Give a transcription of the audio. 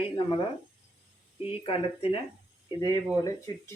നമ്മൾ ഈ കലത്തിന് ഇതേപോലെ ചുറ്റി.